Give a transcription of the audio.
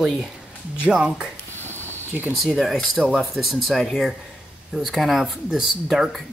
Junk. You can see that I still left this inside here. It was kind of this dark